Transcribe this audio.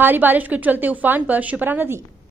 भारी बारिश के चलते उफान पर शिप्रा नदी।